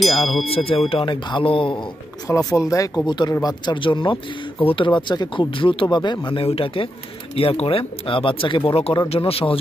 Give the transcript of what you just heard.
আর হচ্ছে যে ওইটা অনেক ভালো ফলাফল দেয় কবুতরের বাচ্চার জন্য। কবুতরের বাচ্চাকে খুব দ্রুতভাবে মানে ওইটাকে ইয়া করে বাচ্চাকে বড় করার জন্য সহযোগিতা।